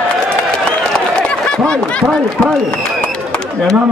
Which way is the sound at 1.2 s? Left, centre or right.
Centre.